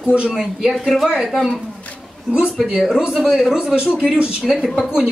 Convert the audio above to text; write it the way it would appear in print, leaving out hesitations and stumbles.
Кожаный. Я открываю, там, господи, розовый шелк и рюшечки, знаете, как покойник.